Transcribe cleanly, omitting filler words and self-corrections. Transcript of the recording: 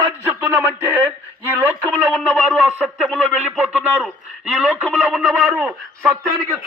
చెప్తున్నామంటే ఈ లోకంలో ఉన్నవారు ఆ సత్యములో వెళ్ళిపోతున్నారు. ఈ లోకంలో ఉన్నవారు సత్యానికి.